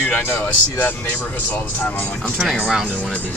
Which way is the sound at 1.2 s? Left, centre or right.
Left.